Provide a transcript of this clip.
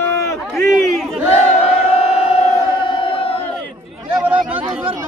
की।